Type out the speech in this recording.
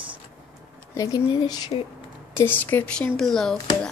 Look in the description below for the